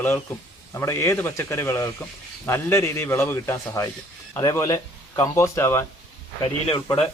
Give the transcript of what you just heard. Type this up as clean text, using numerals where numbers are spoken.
വിളകൾക്കും, നമ്മുടെ ഏത് പച്ചക്കറി വിളകൾക്കും നല്ല രീതിയിൽ വിളവ് കിട്ടാൻ സഹായിക്കും. അതേപോലെ കമ്പോസ്റ്റ് ആവാൻ കരിയില ഉൾപ്പെടെ.